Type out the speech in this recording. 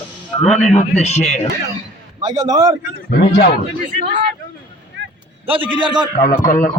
রনির উদ্দেশ্যে। মাইকেল ধর। রেজাউল। ক্লিয়ার কর। কাওলা কল্লা।